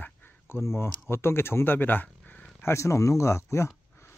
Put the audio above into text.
그건 뭐 어떤 게 정답이라 할 수는 없는 것 같고요.